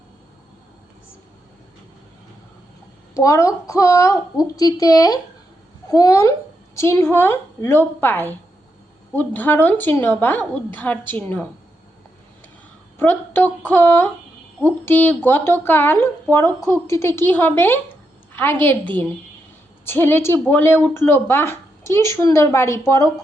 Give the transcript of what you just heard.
পরোক্ষ উক্তিতে কোন চিহ্ন লোপ পায়? উদ্ধরণ চিহ্ন বা উদ্ধার চিহ্ন। প্রত্যক্ষ উক্তি গতকাল, পরোক্ষ উক্তিতে কি হবে? আগের দিন। ছেলেটি বলে উঠল, বাহ, কি সুন্দর বাড়ি। পরোক্ষ।